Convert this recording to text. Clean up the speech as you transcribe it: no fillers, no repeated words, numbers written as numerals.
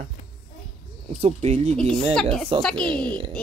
Super League Mega Soccer.